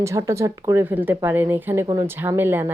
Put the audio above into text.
ঝটাঝট করে ফেলতে পারেন, এখানে কোনো ঝামেলা নাই।